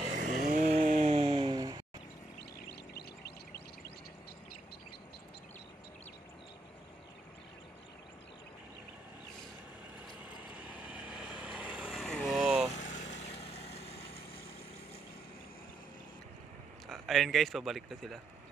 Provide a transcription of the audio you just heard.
Ooh. Wow. Ayun guys, pabalik na sila.